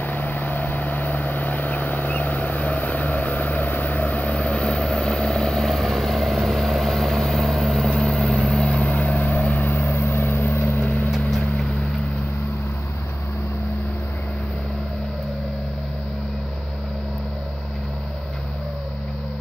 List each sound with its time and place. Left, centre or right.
0.0 s vehicle: left
10.8 s vehicle: left
11.1 s vehicle: centre